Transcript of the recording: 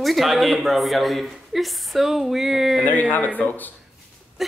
It's a tie game, bro. We got to leave. You're so weird. And there you have it, folks.